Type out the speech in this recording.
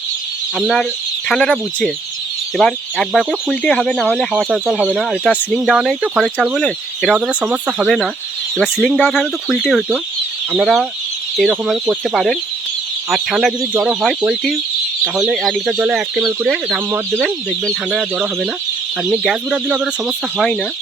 আপনার ঠান্ডাটা বুঝছে। এবার একবার করে খুলতেই হবে, না হলে হাওয়া চলাচল হবে না। আর এটা সিলিং দেওয়া নেই তো খড়ের চাল বলে, এটা অতটা সমস্যা হবে না। এবার সিলিং দেওয়া থাকলে তো খুলতেই হতো। আপনারা এরকমভাবে করতে পারেন। আর ঠান্ডা যদি জড়ো হয় পোলট্রি, তাহলে 1 লিটার জলে 1 ml করে রামমদ দেবেন, দেখবেন ঠান্ডা আর জড়ো হবে না। আর এমনি গ্যাস গুঁড়া দিলে অতটা সমস্যা হয় না।